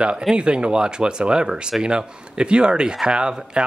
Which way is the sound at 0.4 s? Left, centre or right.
Right.